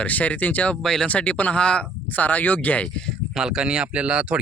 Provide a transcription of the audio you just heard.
शर्यतींच्या बैलांसाठी पण हा चारा योग्य आहे. मालकांनी आपल्याला थोडक्यात.